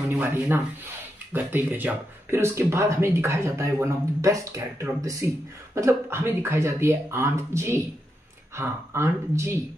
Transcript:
होने वाली है ना, गत्ते गजब। फिर उसके बाद हमें दिखाया जाता है one of the best character of the sea, मतलब हमें दिखाई जाती है आंट जी। हाँ, आंट जी।